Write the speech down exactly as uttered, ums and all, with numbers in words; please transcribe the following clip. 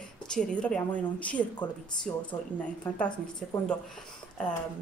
Ci ritroviamo in un circolo vizioso. In, in Fantasmi, il secondo ehm,